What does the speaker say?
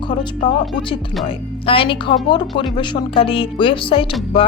খরচ পাওয়া উচিত নয়। আইনি খবর পরিবেশনকারী ওয়েবসাইট।